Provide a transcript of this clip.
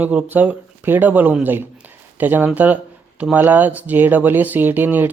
ग्रुपचा fee double होऊन जाईल. त्याच्यानंतर तुम्हाला JEE, CET, नीट.